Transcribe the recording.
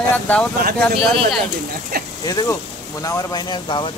यार दावत रख के आज जा रहे हैं। ये देखो मुनावर भाई ने आज दावत।